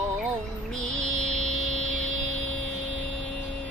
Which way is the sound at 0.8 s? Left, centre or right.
Centre.